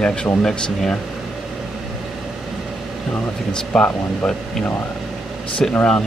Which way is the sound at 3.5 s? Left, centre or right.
Centre.